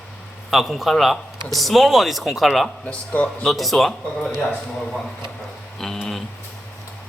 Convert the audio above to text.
아, 콩칼라. Small one is 콩칼라. Let's go. Not this one? Yeah, small one.